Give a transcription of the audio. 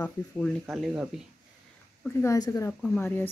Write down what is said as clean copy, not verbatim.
काफ़ी फूल निकालेगा अभी। ओके गाइस, अगर आपको हमारी।